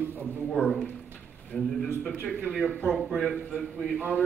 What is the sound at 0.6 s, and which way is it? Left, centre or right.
Speech, left.